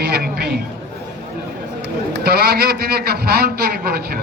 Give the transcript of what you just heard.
BNP. তার আগে তিনি একটা ফ্রন্ট তৈরি করেছিলেন।